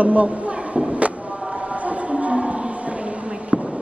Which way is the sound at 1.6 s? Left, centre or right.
Right.